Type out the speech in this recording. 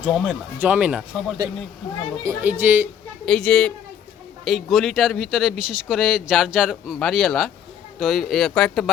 জমে না, জমে না। সবার জন্য একটু ভালো হয়। এই যে এই গলিটার ভিতরে বিশেষ করে যার যার বাড়িওয়ালা, তো কয়েকটা।